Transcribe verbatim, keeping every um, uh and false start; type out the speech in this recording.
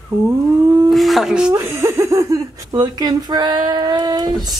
Ooh. Looking fresh.